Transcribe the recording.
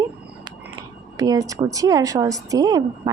পেঁয়াজ কুচি আর সস দিয়ে।